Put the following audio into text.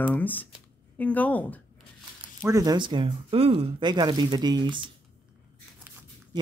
Ohms in gold. Where do those go? Ooh, they got to be the D's.